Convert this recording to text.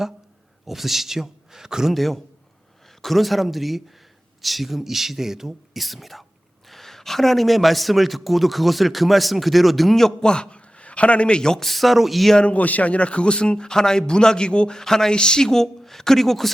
없으시지요? 그런데요, 그런 사람들이 지금 이 시대에도 있습니다. 하나님의 말씀을 듣고도 그것을 그 말씀 그대로 능력과 하나님의 역사로 이해하는 것이 아니라 그것은 하나의 문학이고 하나의 시고 그리고 그